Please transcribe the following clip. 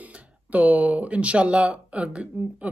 तो इंशाअल्लाह।